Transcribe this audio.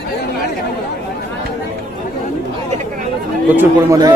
প্রচুর পরিমাণে।